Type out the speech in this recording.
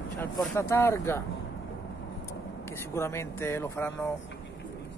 C'è il portatarga che sicuramente lo faranno.